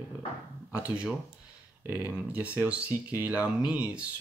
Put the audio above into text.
à toujours. Et je sais aussi qu'il a mis.